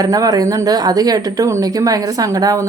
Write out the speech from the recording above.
പറയുന്നുണ്ട്. അത് കേട്ടിട്ട് ഉണ്ണിക്കും ഭയങ്കര സങ്കടമാവുന്നു.